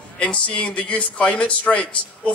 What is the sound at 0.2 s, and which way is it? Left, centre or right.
A man's voice, left.